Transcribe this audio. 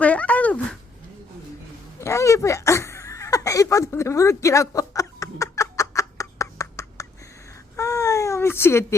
아이고, 야, 예뻐요. 이뻐도 무릎 끼라고. 아이고, 미치겠대.